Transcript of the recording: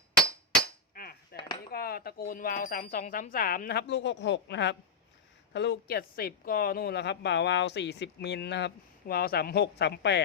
แต่อันนี้ก็ตระกูลวาล์ว3233นะครับ ลูก66นะครับ ถ้าลูก70ก็นู่นแล้วครับ บ่าวาล์ว40มิลนะครับ วาล์ว36 38